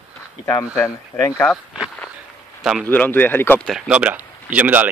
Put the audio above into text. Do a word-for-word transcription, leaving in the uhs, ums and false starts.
I tam ten rękaw. Tam ląduje helikopter. Dobra, idziemy dalej.